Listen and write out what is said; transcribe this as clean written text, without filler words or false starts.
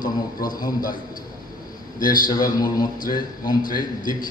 প্রধান দায়িত্ব। দেশ সেবার মূল মন্ত্রে দীক্ষিত।